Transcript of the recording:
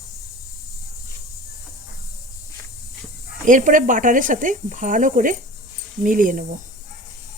এরপরে বাটারের সাথে ভালো করে মিলিয়ে নেব।